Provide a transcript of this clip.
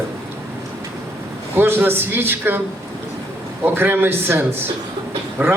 Кожна свічка — окремий сенс.